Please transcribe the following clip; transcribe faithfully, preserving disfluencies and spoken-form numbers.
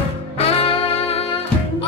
(no speech)